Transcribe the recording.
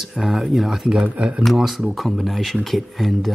You know, I think a nice little combination kit, and